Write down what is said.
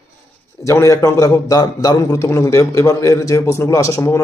যেমন এই একটা অঙ্ক দেখো, দারুণ গুরুত্বপূর্ণ কিন্তু। এবার এর যে প্রশ্নগুলো আসার সম্ভাবনা।